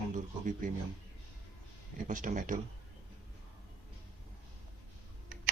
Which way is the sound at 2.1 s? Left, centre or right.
Right.